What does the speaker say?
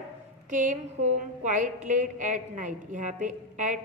Came home quite late at night. यहाँ पे eight.